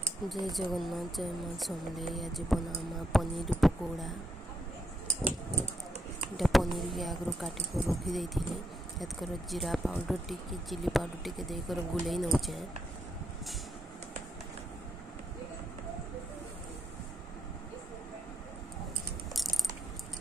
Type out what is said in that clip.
ଜୟ ଜଗନ୍ନାଥ, ଜୟ ମା ସମଲେଇ। ଆଜି ବନାମା ପନିର ପକୋଡ଼ା। ଏଟା ପନିରକେ ଆଗରୁ କାଟିକି ରଖିଦେଇଥିଲି। ଏତକର ଜିରା ପାଉଡର ଟିକେ, ଚିଲି ପାଉଡର ଟିକେ ଦେଇକରି ଗୁଲେଇ ନଉଛେଁ।